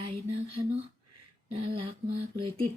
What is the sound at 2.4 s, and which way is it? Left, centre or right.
Speech, centre.